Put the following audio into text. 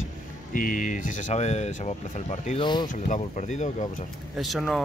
Y si se sabe, ¿se va a aplazar el partido? ¿Se les da por perdido? ¿Qué va a pasar? Eso no.